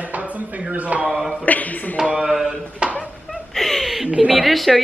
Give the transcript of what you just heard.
Cut some fingers off, there might be some blood. I need to show